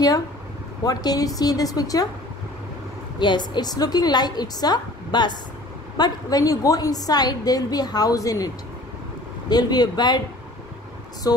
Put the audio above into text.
Here, what can you see in this picture? Yes, it's looking like it's a bus. But when you go inside, there will be a house in it. There will be a bed,